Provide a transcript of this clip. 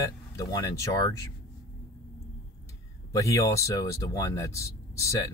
The one in charge. But he also is the one that's setting